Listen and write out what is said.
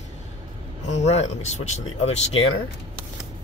All right, let me switch to the other scanner.